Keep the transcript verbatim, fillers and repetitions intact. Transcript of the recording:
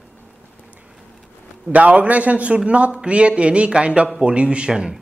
The organization should not create any kind of pollution.